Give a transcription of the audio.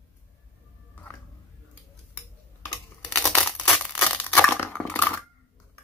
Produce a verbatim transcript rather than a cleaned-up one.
(no speech)